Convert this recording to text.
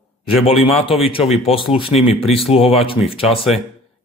že boli Matovičovi poslušnými prisluhovačmi v čase,